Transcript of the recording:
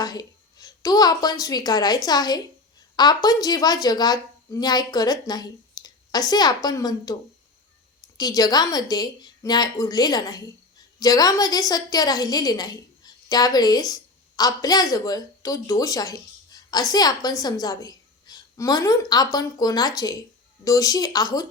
आहे, तो आपण स्वीकारायचा आहे. आपण जेव्हा जगात न्याय करत नाही असे आपण म्हणतो की जगामध्ये न्याय उरलेला नाही, जगामध्ये सत्य राहिलेले नाही, त्यावेळेस आपल्याजवळ तो दोष आहे असे आपण समजावे. म्हणून आपण कोणाचे दोषी आहोत.